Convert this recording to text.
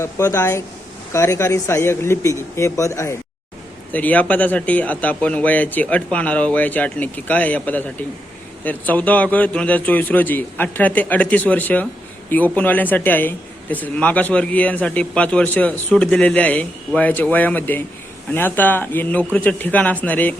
पद आहे कार्यकारी सहाय्यक लिपिक हे पद आहे. तर या पदासाठी आता आपण वयाची अट पाहणार आहोत. वयाची अट नक्की काय आहे या पदासाठी? तर 14 ऑगस्ट 2024 रोजी 18 ते 38 वर्ष ही ओपनवाल्यांसाठी आहे. तसेच मागासवर्गीयांसाठी 5 वर्ष सूट दिलेली आहे वयामध्ये. आणि आता हे नोकरीचं ठिकाण असणारे.